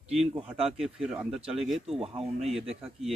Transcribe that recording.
Tin को हटा के फिर अंदर चले गए तो वहाँ उन्होंने ये देखा कि ये।